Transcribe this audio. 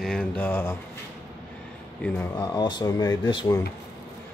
And you know, I also made this one.